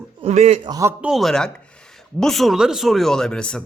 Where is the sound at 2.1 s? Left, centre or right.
Centre.